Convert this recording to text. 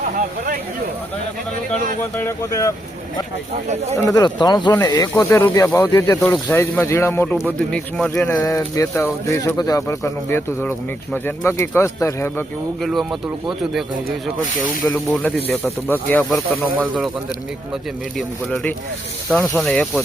મિત્રો, 371 રૂપિયા ભાવ થયો છે. થોડુંક સાઈઝમાં ઝીણા મોટું બધું મિક્સમાં છે ને બેતા જોઈ શકો છો, આ પ્રકારનું બેતું થોડુંક મિક્સમાં છે ને બાકી કસ્તર છે. બાકી ઉગેલું આમાં થોડુંક ઓછું દેખાય. જોઈ શકો છો કે ઉગેલું બહુ નથી દેખાતું. બાકી આ પ્રકારનો માલ થોડોક અંદર મિક્સમાં છે, મીડિયમ ક્વોલિટી, 371.